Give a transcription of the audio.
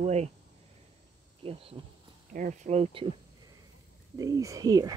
Way. Give some airflow to these here.